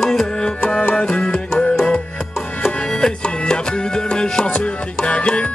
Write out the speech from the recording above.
Irai au paradis des goélands. Et s'il n'y a plus de méchants sur Kikagé,